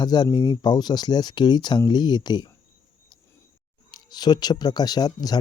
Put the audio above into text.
1000 मिमी पाऊस असल्यास केळी चांगली येते. स्वच्छ प्रकाशात झाड.